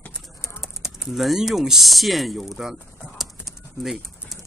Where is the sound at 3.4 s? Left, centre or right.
Centre.